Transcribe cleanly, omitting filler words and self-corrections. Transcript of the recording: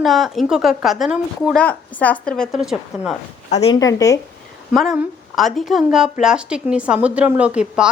ఇంకొక కథనం కూడా శాస్త్రవేత్తలు చెప్తున్నారు. అదేంటంటే, మనం అధికంగా ప్లాస్టిక్ని సముద్రంలోకి.